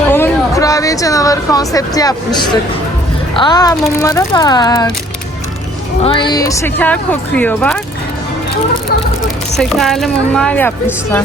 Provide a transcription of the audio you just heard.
Onun kurabiye canavarı konsepti yapmıştık. Aa, mumlara bak. Ay, şeker kokuyor bak. Şekerli mumlar yapmışlar.